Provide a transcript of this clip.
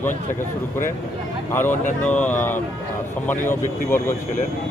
থেকে শুরু করে আরও অন্যান্য সম্মানীয় ব্যক্তিবর্গ ছিলেন।